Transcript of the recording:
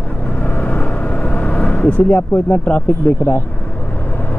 इसीलिए आपको इतना ट्रैफिक दिख रहा है।